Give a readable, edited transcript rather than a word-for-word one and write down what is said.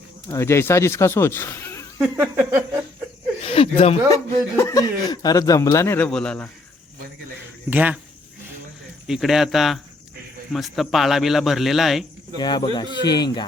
जैसा जिसका सोच. अरे जमला नाही रे बोलायला. घ्या इकडे आता मस्त पाला बिला भरलेला आहे. या बघा शेंगा.